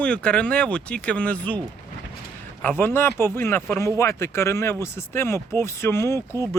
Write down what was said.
Кореневу тільки внизу. А вона повинна формувати кореневу систему по всьому кубику.